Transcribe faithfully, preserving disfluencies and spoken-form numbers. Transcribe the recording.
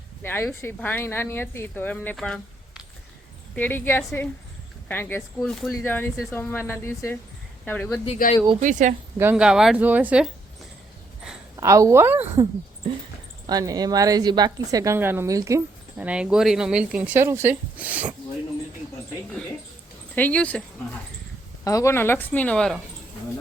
ને આયુષી ભાણી નાની હતી તો એમને પણ તેડી ગયા છે, કારણ કે સ્કૂલ ખુલી જવાની છે સોમવારના દિવસે. આપણી બધી ગાયો ઊભી છે, ગંગા વાટ જોવે છે આવું હો. અને મારે જે બાકી છે ગંગાનું મિલ્કિંગ અને એ ગોરીનું મિલ્કિંગ શરૂ છે. ગોરીનું મિલ્કિંગ પણ થઈ ગયું છે. થઈ ગયું છે. હવે કોનો? લક્ષ્મીનો વારો.